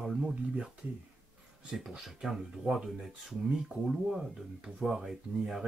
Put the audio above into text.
Le mot de liberté. C'est pour chacun le droit de n'être soumis qu'aux lois, de ne pouvoir être ni arrêté.